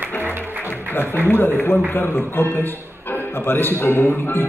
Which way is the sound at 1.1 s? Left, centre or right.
Left.